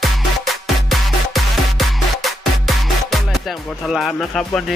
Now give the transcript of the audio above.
ต้นลายแต่งโพธารามนะครับวันนี้